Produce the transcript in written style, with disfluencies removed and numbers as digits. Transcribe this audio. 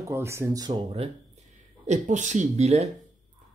Al sensore è possibile.